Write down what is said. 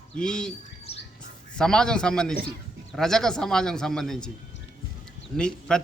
ఈ సమాజం సంబంధించి, రజక సమాజం సంబంధించి.